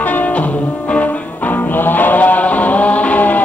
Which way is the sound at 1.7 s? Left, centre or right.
Left.